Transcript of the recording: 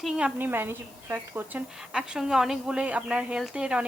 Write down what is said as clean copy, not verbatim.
আপনি ম্যানিফেস্ট করছেন একসঙ্গে অনেকগুলোই, আপনার হেলথের অনেক।